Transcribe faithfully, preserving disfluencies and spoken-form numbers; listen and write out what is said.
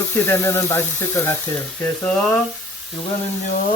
이렇게 되면은 맛있을 것 같아요. 그래서 요거는요.